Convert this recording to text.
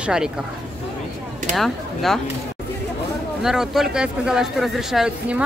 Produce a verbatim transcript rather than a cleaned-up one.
Шариках. Я? Да? Народ, только я сказала, что разрешают снимать.